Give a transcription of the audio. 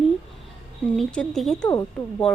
নিচের দিকে তো একটু বড়।